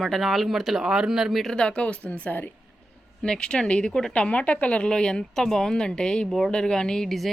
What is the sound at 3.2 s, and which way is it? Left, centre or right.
Speech, centre.